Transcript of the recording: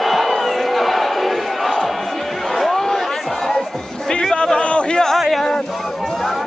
Biberau, here I am.